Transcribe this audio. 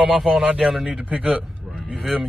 On my phone, I down there need to pick up. Right. You feel me?